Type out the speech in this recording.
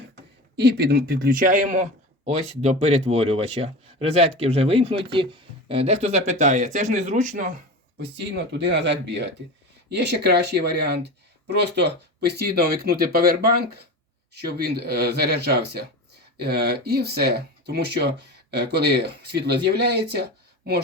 І підключаємо ось до перетворювача. Розетки вже вимкнуті. Дехто запитає, це ж незручно постійно туди-назад бігати. Є ще кращий варіант. Просто постійно вимкнути павербанк, щоб він заряджався. І все. Тому що коли світло з'являється, можна.